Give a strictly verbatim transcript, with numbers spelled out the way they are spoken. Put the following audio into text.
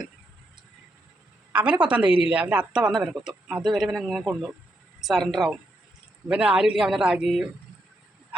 അവനെ കൊത്താൻ ധൈര്യമില്ല. അവന്റെ അത്ത വന്ന് അവനെ കൊത്തും. അതുവരെ ഇവനെ ഇങ്ങനെ കൊണ്ടു സറണ്ടർ ആവും. ഇവനെ ആരുമില്ലെങ്കിൽ അവനെ റാഗ് ചെയ്യും.